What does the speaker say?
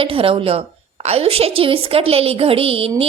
ठरवलं. आयुष्याची विस्कटलेली घडी.